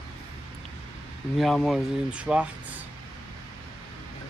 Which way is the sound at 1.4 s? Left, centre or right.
Centre.